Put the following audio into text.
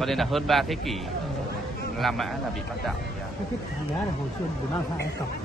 Cho nên là hơn 3 thế kỷ La Mã là bị bác đạo. Cái tảng đá là hồi xưa bị mang sang Ai Cập.